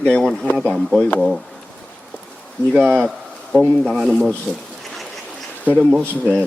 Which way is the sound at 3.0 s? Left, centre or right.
Centre.